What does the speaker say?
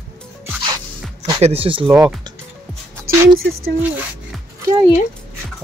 Okay, this is locked. Chain system है क्या ये?